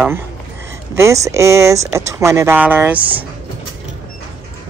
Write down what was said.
This is a $20.